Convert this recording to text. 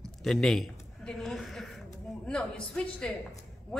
The knee. The knee, no, you switch the